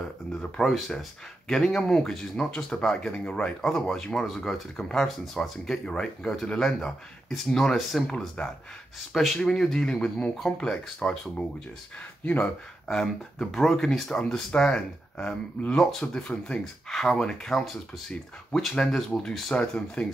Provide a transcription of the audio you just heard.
The process. Getting a mortgage is not just about getting a rate. Otherwise, you might as well go to the comparison sites and get your rate and go to the lender. It's not as simple as that, especially when you're dealing with more complex types of mortgages. You know, the broker needs to understand lots of different things, how an account is perceived, which lenders will do certain things.